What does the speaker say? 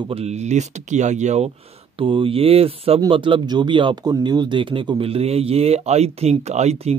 ऊपर लिस्ट किया गया हो। तो ये सब मतलब जो भी आपको न्यूज़ देखने को मिल रही है, ये I think.